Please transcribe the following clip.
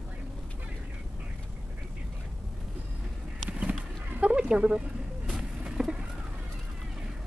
What you doing, boo-boo?